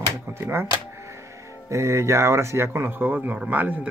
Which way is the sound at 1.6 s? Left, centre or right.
Right.